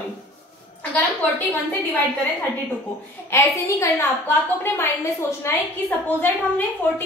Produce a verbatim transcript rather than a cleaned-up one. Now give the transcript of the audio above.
अगर हम इकतालीस से डिवाइड करें बत्तीस को, ऐसे नहीं करना आपको, आपको अपने माइंड में सोचना है कि सपोज that हमने।